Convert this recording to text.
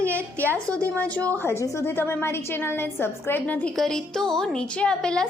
ત્યાં સુધીમાં જો હજી સુધી તમે મારી ચેનલને સબસ્ક્રાઈબ નથી કરી તો નીચે આપેલા